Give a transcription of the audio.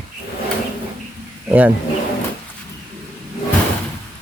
Ayan.